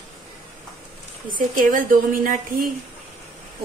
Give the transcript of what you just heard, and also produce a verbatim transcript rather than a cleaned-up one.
इसे केवल दो मिनट ही।